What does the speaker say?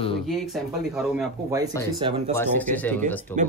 तो ये एक सैंपल दिखा रहा हूँ मैं आपको, Y67 का स्टॉक है, ठीक है। मैं